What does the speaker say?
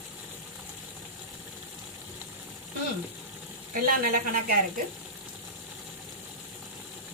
எல்லாம் நல்லா கணக்காக இருக்குது.